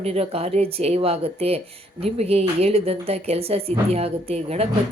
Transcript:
ಕಾರ್ಯ ಜಯವಾಗುತ್ತೆ. ನಿಮಗೆ ಹೇಳಿದಂಥ ಕೆಲಸ ಸಿದ್ಧಿಯಾಗುತ್ತೆ. ಗಣಪತಿ.